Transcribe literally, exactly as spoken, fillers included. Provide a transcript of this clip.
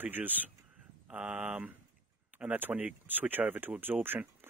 Voltages, um, and that's when you switch over to absorption.